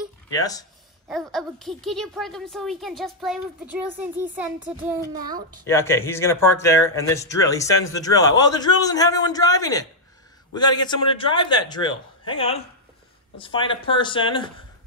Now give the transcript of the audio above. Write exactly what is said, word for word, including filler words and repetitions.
Yes? Uh, uh, can, can you park him so we can just play with the drill since he sent him out? Yeah, okay. He's gonna park there, and this drill, he sends the drill out. Well, the drill doesn't have anyone driving it. We gotta get someone to drive that drill. Hang on. Let's find a person.